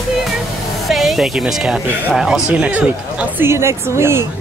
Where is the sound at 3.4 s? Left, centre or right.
Right.